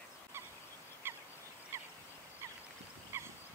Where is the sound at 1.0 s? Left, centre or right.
Right.